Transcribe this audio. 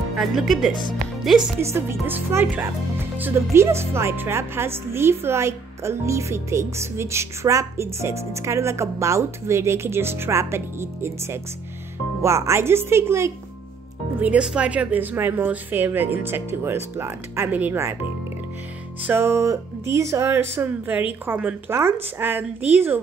And look at this. This is the Venus flytrap. So the Venus flytrap has leaf-like leafy things which trap insects. It's kind of like a mouth where they can just trap and eat insects. Wow, I just think like Venus flytrap is my most favorite insectivorous plant. I mean, in my opinion. So these are some very common plants, and these over